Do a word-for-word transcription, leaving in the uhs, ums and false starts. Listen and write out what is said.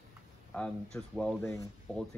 Um, just welding, bolting.